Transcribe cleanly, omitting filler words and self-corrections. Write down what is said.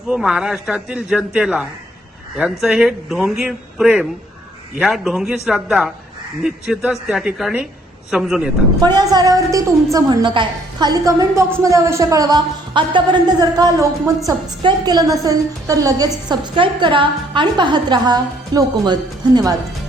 महाराष्ट्रातील जनतेला यांचं हे ढोंगी प्रेम, ह्या ढोंगी श्रद्धा निश्चितच त्या ठिकाणी समजून येतात. पण या साऱ्यावरती तुमचं म्हणणं काय? खाली कमेंट बॉक्समध्ये अवश्य कळवा. आतापर्यंत जर का लोकमत सबस्क्राईब केलं नसेल तर लगेच सबस्क्राईब करा आणि पाहत रहा लोकमत. धन्यवाद.